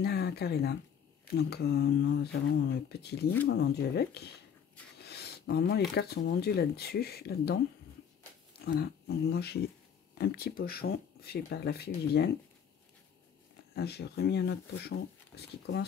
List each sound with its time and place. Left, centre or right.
0.0 s speech: left
8.6 s speech: left
13.7 s speech: left